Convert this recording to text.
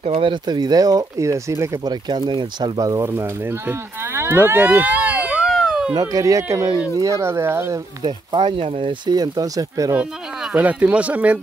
Que va a ver este video y decirle que por aquí ando en El Salvador nuevamente. No quería que me viniera de España, me decía entonces, pero pues lastimosamente.